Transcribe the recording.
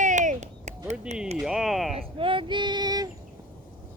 Birdie. 아. Birdie.